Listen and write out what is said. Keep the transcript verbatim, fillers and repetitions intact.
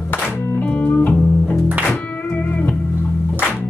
(no speech)